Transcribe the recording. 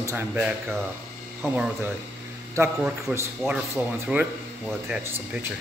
Some time back, homeowner with a ductwork with water flowing through it. We'll attach some picture.